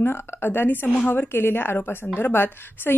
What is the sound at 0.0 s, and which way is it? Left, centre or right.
Speech, left.